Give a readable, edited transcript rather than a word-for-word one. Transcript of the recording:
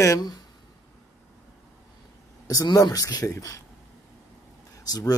It's a numbers game. It's a real.